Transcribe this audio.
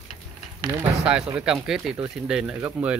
Nếu mà sai so với cam kết thì tôi xin đền lại gấp 10.